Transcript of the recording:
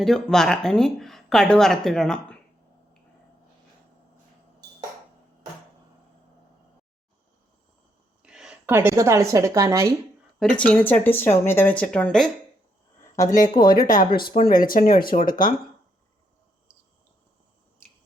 ഇനി കടുക് വറുത്തിടണം. കടുക് തളിച്ചെടുക്കാനായി ഒരു ചീനിച്ചട്ടി സ്റ്റൗ മീതെ വെച്ചിട്ടുണ്ട്. അതിലേക്ക് 1 ടേബിൾ സ്പൂൺ വെളിച്ചെണ്ണ ഒഴിച്ചു കൊടുക്കാം.